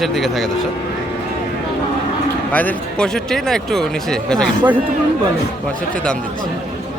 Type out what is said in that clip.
দিকে থাকে দর্শক। ভাইদের 65 না একটু নিচে বেচা কিনা? 65 বলে। 65 দাম দিচ্ছে।